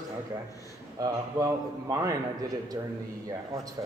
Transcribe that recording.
Okay. Well, mine, I did it during the Arts Festival.